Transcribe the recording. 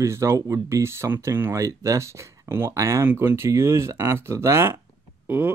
Result would be something like this. And what I am going to use after that,